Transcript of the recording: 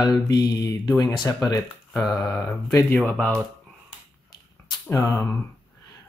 I'll be doing a separate video about